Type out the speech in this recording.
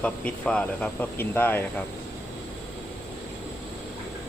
ก็ปิดฝาเลยครับ ก็กินได้นะครับ